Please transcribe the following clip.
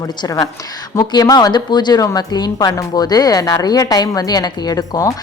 முடிச்சிருவேன். முக்கியமாக வந்து பூஜை ரூமை க்ளீன் பண்ணும்போது நிறைய டைம் வந்து எனக்கு எடுக்கும்.